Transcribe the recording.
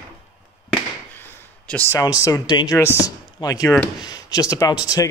Just sounds so dangerous, like you're just about to take